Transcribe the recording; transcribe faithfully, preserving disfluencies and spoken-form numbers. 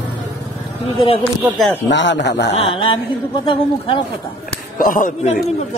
তুমি তো রেকর্ডিং করতে আসো? না না না। না, আমি কিন্তু কথা কমু খারাপ কথা। কও তুমি। রেকর্ডিং করতে।